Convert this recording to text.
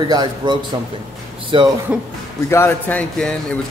Guys broke something. So we got a tank in. It was